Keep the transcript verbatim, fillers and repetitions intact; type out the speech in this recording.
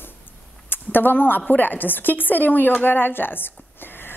Então vamos lá, por rajas. O que que seria um yoga rajásico?